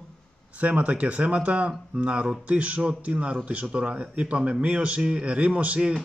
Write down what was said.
Θέματα και θέματα, να ρωτήσω, τι να ρωτήσω τώρα, είπαμε μείωση, ερήμωση.